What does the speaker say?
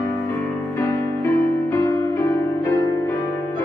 (no speech)